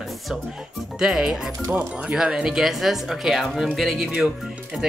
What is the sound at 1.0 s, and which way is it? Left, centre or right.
Speech, centre.